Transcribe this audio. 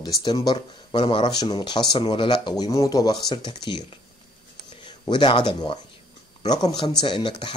Distemper وأنا معرفش انه متحصن ولا لا، ويموت وابقى خسرت كتير، وده عدم وعي. رقم 5 انك.